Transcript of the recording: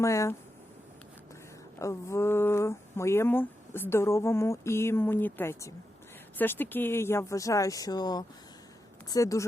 В моєму здоровому імунітеті. Все ж таки, я вважаю, що це дуже